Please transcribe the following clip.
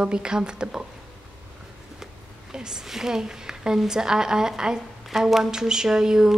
Be comfortable. Yes, okay. And I want to show you.